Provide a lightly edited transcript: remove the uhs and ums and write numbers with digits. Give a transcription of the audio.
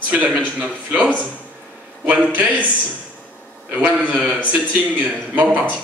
Three-dimensional flows. One case, one setting more particular.